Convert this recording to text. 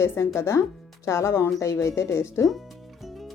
వేసాం కదా, చాలా బాగుంటాయి ఇవైతే టేస్ట్.